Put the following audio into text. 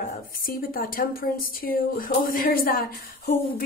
of. See, with that Temperance too. Oh, there's that whole.